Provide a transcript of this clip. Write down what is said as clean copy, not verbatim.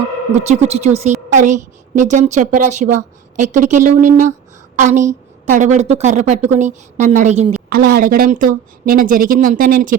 గుచ్చి గుచ్చి చూసి, అరే నిజం చెప్పరా శివ, ఎక్కడికి వెళ్ళావు నిన్న అని తడబడుతూ కర్ర పట్టుకుని నన్ను అడిగింది. అలా అడగడంతో నేను జరిగిందంతా నేను.